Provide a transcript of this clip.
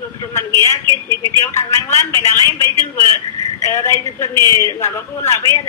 प्रमान गैया, केसनि खोथायाव थांनांला होनबाय नालाय, ओमफ्राय जोंबो रायजोफोरनि माबाखौ लाबाय आरो।